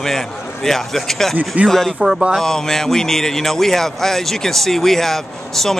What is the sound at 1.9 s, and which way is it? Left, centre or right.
Speech, centre.